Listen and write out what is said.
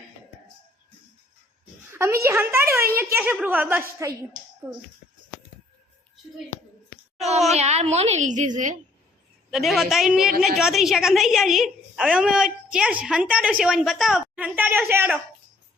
અમે જે હંતાડ્યો હોય અહીંયા કેસે પૂરું, બસ થઈ ગયું પૂરું. અમે હાર મોની લીધી છે. તો દેખો, 3 મિનિટ ને 34 સેકન્ડ થઈ ગયા છે. હવે અમે ચેસ હંતાડ્યો છે, ઓને બતાવો, હંતાડ્યો છે, હેડો.